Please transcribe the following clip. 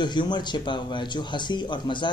जो ह्यूमर छिपा हुआ है, जो हंसी और मजाक।